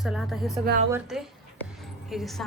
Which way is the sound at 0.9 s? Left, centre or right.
Centre.